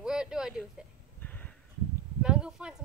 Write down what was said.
What do I do with it? I'm gonna go find some.